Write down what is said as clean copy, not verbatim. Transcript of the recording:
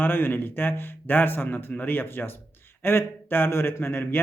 Yönelik de ders anlatımları yapacağız. Evet değerli öğretmenlerim.